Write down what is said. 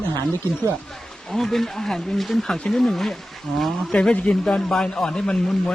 อาหารจะกินเพื่อ อ๋อเป็นอาหารเป็นผักชนิดหนึ่งเนี่ย อ๋อ แต่ว่าจะกินตอนใบอ่อนที่มันม้วนๆ